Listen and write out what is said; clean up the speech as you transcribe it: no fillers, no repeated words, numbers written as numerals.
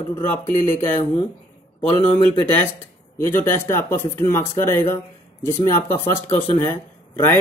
Tutor आपके लिए लेके आया हूँ पॉलिनोमियल पे टेस्ट। ये जो टेस्ट है आपका 15 मार्क्स का रहेगा, जिसमें आपका फर्स्ट क्वेश्चन है, राइट।